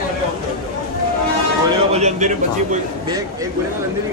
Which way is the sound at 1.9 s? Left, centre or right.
Centre.